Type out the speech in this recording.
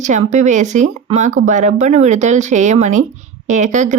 చంపివేసి మాకు బరబ్బను విడుదల చేయమని ఏకగ్రీవంగా.